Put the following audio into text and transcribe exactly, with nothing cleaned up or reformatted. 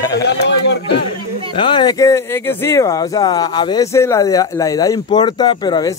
No, es que, es que sí, va. O sea, a veces la, la edad importa, pero a veces